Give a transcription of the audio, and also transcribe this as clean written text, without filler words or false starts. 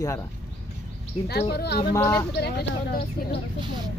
চেহারা, কিন্তু ওর তারপরেও আমার মা মনের ভিতরে একটা সন্দেহ ছিল।